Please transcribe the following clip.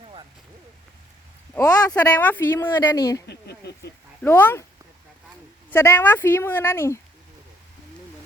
โอ้แสดงว่าฝีมือเด้อนี่ ลุง แสดงว่าฝีมือนะนี่